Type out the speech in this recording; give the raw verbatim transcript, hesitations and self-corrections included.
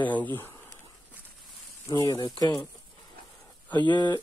हैं जी। ये देखें, ये।